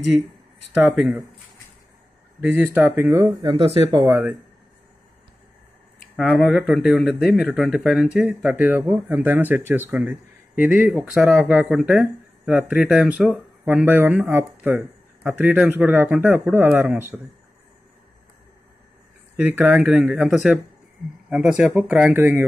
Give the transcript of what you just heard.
DG stopping ఎంతసేపు అవ్వాలి? నార్మల్గా 20 ఉండిద్ది, మీరు 25 నుంచి 30 లోపు ఎంతైనా సెట్ చేసుకోండి. ఇది ఒకసారి ఆఫ్ కాకుంటే ఇలా 3 times 1 by 1 ఆపుతుంది. ఆ 3 టైమ్స్ కూడా కాకుంటే అప్పుడు అలారం వస్తుంది. ఇది క్రాంక్ రింగ్, ఎంతసేపు క్రాంక్ రింగ్.